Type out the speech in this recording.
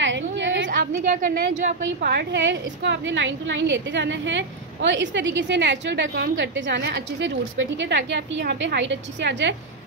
Iron किया है। आपने क्या करना है, जो आपका ये पार्ट है इसको आपने line to line लेते जाना है और इस तरीके से नेचुरल बैकॉम करते जाना है अच्छे से रूट्स पे, ठीक है, ताकि आपकी यहाँ पे हाइट अच्छी से आ जाए।